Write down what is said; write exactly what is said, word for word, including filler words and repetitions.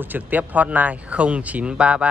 Trực tiếp hotline không chín ba ba.